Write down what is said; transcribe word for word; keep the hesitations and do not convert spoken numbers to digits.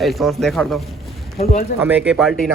એ sauce દેખાડ દો. અમે એકે પાર્ટી.